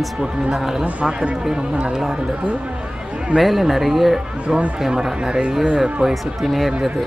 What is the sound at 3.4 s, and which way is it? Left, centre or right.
Speech, centre.